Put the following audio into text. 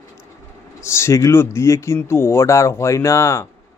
সেগুলো দিয়ে কিন্তু অর্ডার হয় না।